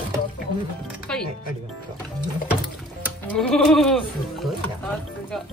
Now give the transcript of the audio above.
はい。ありがとう。すごいな。さすが。